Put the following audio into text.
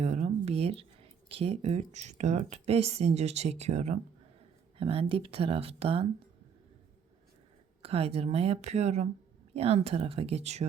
1, 2, 3, 4, 5 zincir çekiyorum. Hemen dip taraftan kaydırma yapıyorum. Yan tarafa geçiyorum.